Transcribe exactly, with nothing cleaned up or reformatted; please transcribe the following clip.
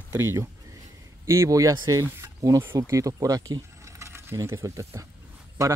Rastrillo. Y voy a hacer unos surquitos por aquí. Miren qué suelta está. Para